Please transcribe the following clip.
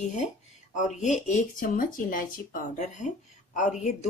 है और ये 1 चम्मच इलायची पाउडर है और ये 2।